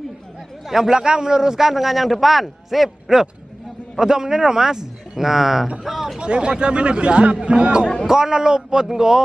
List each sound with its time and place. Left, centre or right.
0.7 s a man's voice: centre
6.1 s a man's voice: right